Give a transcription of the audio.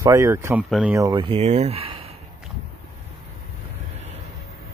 Fire company over here.